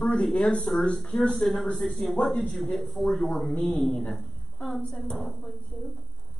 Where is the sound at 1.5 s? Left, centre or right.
Centre.